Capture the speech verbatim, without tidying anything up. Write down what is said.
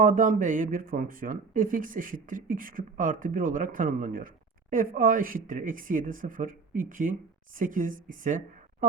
A'dan B'ye bir fonksiyon fx eşittir x küp artı bir olarak tanımlanıyor. F A eşittir eksi yedi, sıfır, iki, sekiz ise.